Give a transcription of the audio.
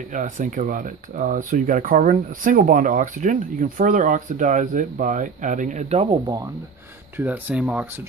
think about it. So you've got a carbon, a single bond to oxygen. You can further oxidize it by adding a double bond to that same oxygen.